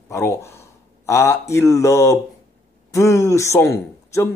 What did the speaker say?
바로 ilovesong.